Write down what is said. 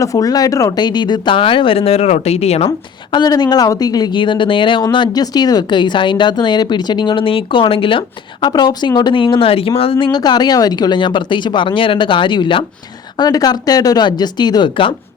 ഫുള്ളായിട്ട് റൊട്ടേറ്റ് ചെയ്ത് താഴെ വരുന്നവരെ റൊട്ടേറ്റ് ചെയ്യണം. എന്നിട്ട് നിങ്ങൾ അവത്തി ക്ലിക്ക് ചെയ്തിട്ട് നേരെ ഒന്ന് അഡ്ജസ്റ്റ് ചെയ്ത് വെക്കുക. ഈ സൈഡിന്റെ അകത്ത് നേരെ പിടിച്ചിട്ട് ഇങ്ങോട്ട് നീക്കുവാണെങ്കിൽ ആ പ്രോപ്സ് ഇങ്ങോട്ട് നീങ്ങുന്നതായിരിക്കും. അത് നിങ്ങൾക്ക് അറിയാമായിരിക്കുമല്ലോ, ഞാൻ പ്രത്യേകിച്ച് പറഞ്ഞു തരേണ്ട കാര്യമില്ല. എന്നിട്ട് കറക്റ്റായിട്ട് ഒരു അഡ്ജസ്റ്റ് ചെയ്ത് വെക്കാം.